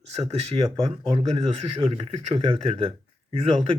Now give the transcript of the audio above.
Satışı yapan organize suç örgütü çökertildi. 106.